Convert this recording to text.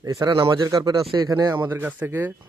এছাড়া নামাজের কার্পেট আছে এখানে আমাদের কাছ থেকে।